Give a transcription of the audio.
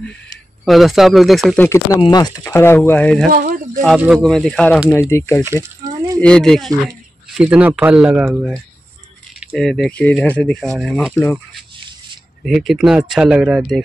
और दोस्तों आप लोग देख सकते हैं कितना मस्त फरा हुआ है इधर। आप लोगों को मैं दिखा रहा हूँ नज़दीक करके। ये देखिए कितना फल लगा हुआ है। ये देखिए इधर से दिखा रहे हैं हम आप लोग, देखिए कितना अच्छा लग रहा है देख।